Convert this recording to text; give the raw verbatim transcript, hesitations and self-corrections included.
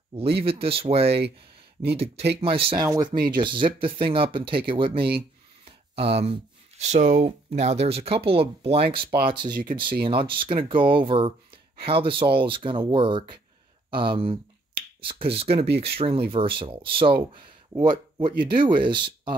leave it this way. Need to take my sound with me, just zip the thing up and take it with me. Um, so now there's a couple of blank spots, as you can see, and I'm just gonna go over how this all is gonna work, um, 'cause it's gonna be extremely versatile. So what, what you do is,